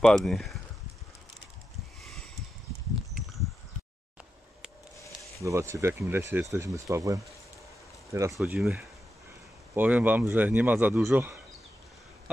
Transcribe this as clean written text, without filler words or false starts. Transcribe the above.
Padnie. Zobaczcie, w jakim lesie jesteśmy z Pawłem. Teraz chodzimy. Powiem wam, że nie ma za dużo.